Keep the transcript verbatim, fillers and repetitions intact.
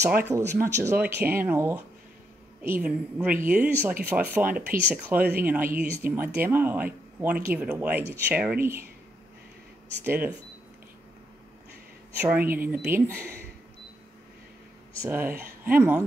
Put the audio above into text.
Recycle as much as I can, or even reuse. Like if I find a piece of clothing and I used in my demo, I want to give it away to charity instead of throwing it in the bin. So I'm on.